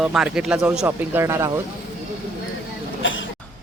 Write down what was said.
मार्केटला जाऊन शॉपिंग करणार आहोत.